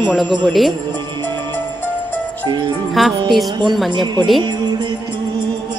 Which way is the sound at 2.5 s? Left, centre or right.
Right.